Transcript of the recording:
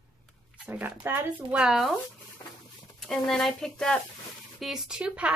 So I got that as well. And then I picked up these 2-pack.